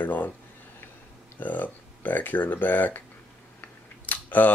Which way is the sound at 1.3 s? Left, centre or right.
Left.